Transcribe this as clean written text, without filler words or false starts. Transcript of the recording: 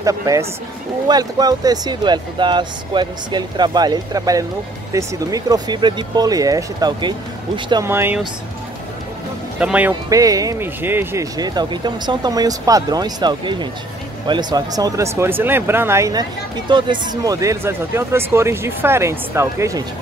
Peças. O Elton, qual é o tecido, Elton, das cuecas que ele trabalha? Ele trabalha no tecido microfibra de poliéster, tá ok? Os tamanhos, tamanho P, M, G, G, G, tá ok? Então são tamanhos padrões, tá ok, gente? Olha só, aqui são outras cores. E lembrando aí, né, que todos esses modelos, olha só, tem outras cores diferentes, tá ok, gente?